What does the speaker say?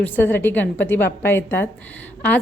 दिवसासाठी गणपती बाप्पा येतात. आज.